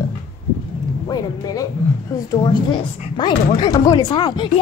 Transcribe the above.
Wait a minute. Whose door is this? My door. I'm going inside. Yeah.